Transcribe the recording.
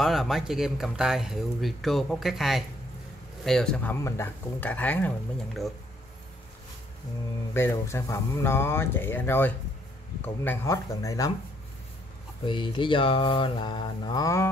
Đó là máy chơi game cầm tay hiệu Retroid Pocket 2. Đây là sản phẩm mình đặt cũng cả tháng rồi mình mới nhận được. Đây là một sản phẩm nó chạy Android, cũng đang hot gần đây lắm. Vì lý do là nó